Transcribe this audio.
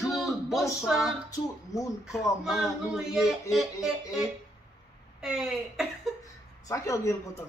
Bonsoir tout moun, kòman nou ye? E, e, e. E. Sa ki yo gen kontan.